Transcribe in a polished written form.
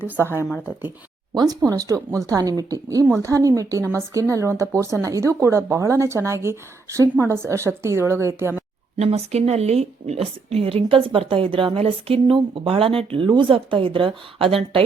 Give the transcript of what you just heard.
ಸಹಾಯ ಮಾಡ್ತೈತಿ. 1 ಸ್ಪೂನಷ್ಟು ಮುಲ್ತಾನಿ ಮಿಟ್ಟಿ. ಈ ಮುಲ್ತಾನಿ ಮಿಟ್ಟಿ ನಮ್ಮ ಸ್ಕಿನ್ನಲ್ಲಿರುವಂಥ ಪೋರ್ಸನ್ನು ಇದು ಕೂಡ ಬಹಳನೇ ಚೆನ್ನಾಗಿ ಶ್ರಿಂಕ್ ಮಾಡೋ ಶಕ್ತಿ ಇದ್ರೊಳಗೆ ಐತಿ. ಆಮೇಲೆ ನಮ್ಮ ಸ್ಕಿನ್ನಲ್ಲಿ ರಿಂಕಲ್ಸ್ ಬರ್ತಾ ಇದ್ರೆ, ಆಮೇಲೆ ಸ್ಕಿನ್ನು ಬಹಳನೇ ಲೂಸ್ ಆಗ್ತಾ ಇದ್ರೆ ಅದನ್ನು ಟೈಟ್.